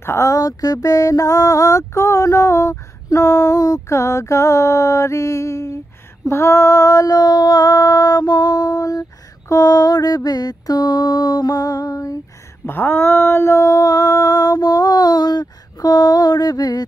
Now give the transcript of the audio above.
থাকবে না কোনো নৌকা গাড়ি, ভালো আমল করবে তোমায়, ভালো আমল করবে।